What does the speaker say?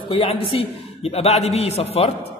الأفقية عند C. يبقى بعد B صفرت.